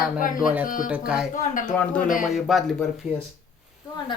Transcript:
डोळ्यात कुठं काय, तोंड धुलं म्हणजे बादली भर फेस. तोंडाला.